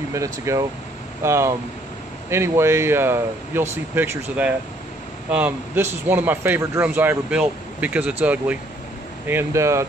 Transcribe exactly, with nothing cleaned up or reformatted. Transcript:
Minutes ago. Um, anyway, uh, you'll see pictures of that. Um, this is one of my favorite drums I ever built because it's ugly. And uh,